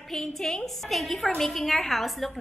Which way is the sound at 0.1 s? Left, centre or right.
Centre.